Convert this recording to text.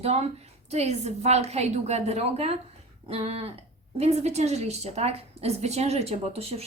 Dom. To jest walka i długa droga. Więc zwyciężyliście, tak? Zwyciężycie, bo to się